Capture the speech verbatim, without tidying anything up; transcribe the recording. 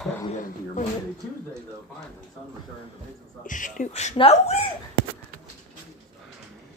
As we head into your Monday, Tuesday, though, finally, sun returns. Schnell.